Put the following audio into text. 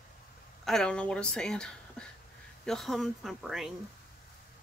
I don't know what I'm saying. You'll hum my brain.